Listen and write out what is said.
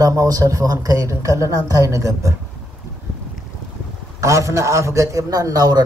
ሰላማዊ ሰልፊ ክንከይድ እንከለና እንታይ ንገብር? ኣፍ ንኣፍ ገጢምና እናውረድ።